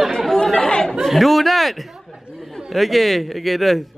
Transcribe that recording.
Donut. Okey, terus.